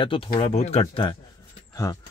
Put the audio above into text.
तो थोड़ा बहुत कटता है। हाँ।